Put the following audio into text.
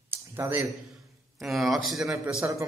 তাদের অক্সিজেনের প্রেশার কমে।